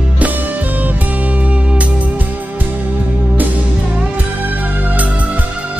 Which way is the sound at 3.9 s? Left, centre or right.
Right.